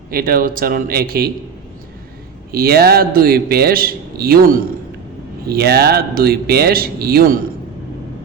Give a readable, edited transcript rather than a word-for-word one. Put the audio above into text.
এটা উচ্চারণ একই। ইয়া দুই পেশ ইউন, ইয়া দুই পেশ ইউন।